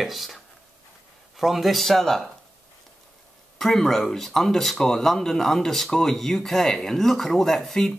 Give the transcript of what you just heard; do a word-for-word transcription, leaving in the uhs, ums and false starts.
From this seller, Primrose underscore London underscore U K, and look at all that feedback.